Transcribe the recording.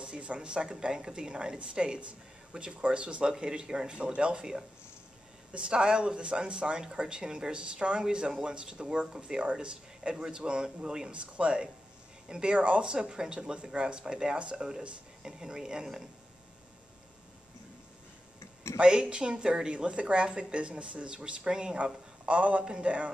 On the Second Bank of the United States, which of course was located here in Philadelphia. The style of this unsigned cartoon bears a strong resemblance to the work of the artist Edwards Williams Clay. Imbert also printed lithographs by Bass Otis and Henry Inman. By 1830, lithographic businesses were springing up all up and down